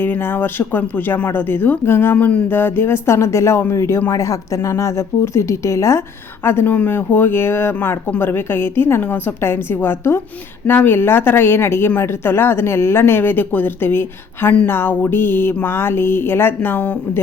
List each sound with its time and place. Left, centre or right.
0.0 s speech: left
2.1 s speech: centre